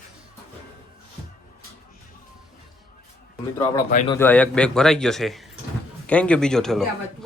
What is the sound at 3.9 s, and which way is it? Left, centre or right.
Speech, left.